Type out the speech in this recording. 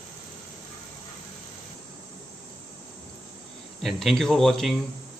And thank you for watching.